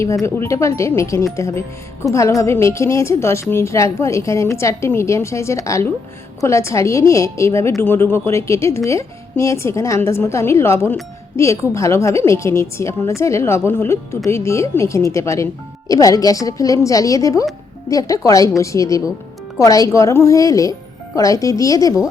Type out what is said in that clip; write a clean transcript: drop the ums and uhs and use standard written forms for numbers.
এইভাবে উল্টে পাল্টে মেখে নিতে হবে। খুব ভালোভাবে মেখে নিয়েছে, 10 মিনিট রাখবো। আর এখানে আমি 4টে মিডিয়াম সাইজের আলু খোলা ছাড়িয়ে নিয়ে এইভাবে ডুমো ডুমো করে কেটে ধুয়ে নিয়েছি। এখানে আন্দাজ মতো আমি লবণ দিয়ে খুব ভালোভাবে মেখে নিচ্ছি। আপনারা চাইলে লবণ হলুদ দুটোই দিয়ে মেখে নিতে পারেন। এবার গ্যাসের ফ্লেম জ্বালিয়ে দেব, দিয়ে একটা কড়াই বসিয়ে দেব। কড়াই গরম হয়ে এলে কড়াইতে দিয়ে দেব।